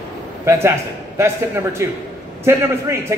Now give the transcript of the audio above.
Fantastic. That's tip number 2. Tip number 3, take